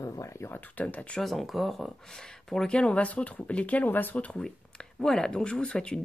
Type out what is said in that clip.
Voilà, il y aura tout un tas de choses encore pour lesquelles on va se retrouver. Voilà, donc je vous souhaite une